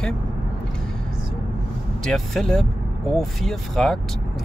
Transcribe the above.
Okay. Der Philipp O4 fragt,